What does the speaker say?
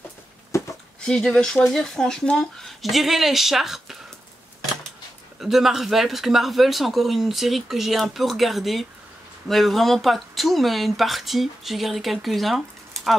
Si je devais choisir, franchement, je dirais l'écharpe de Marvel. Parce que Marvel, c'est encore une série que j'ai un peu regardée. Mais vraiment pas tout, mais une partie. J'ai gardé quelques-uns.